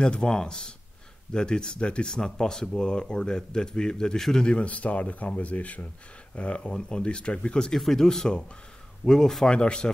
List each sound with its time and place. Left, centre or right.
0.0 s speech: centre
4.5 s speech: left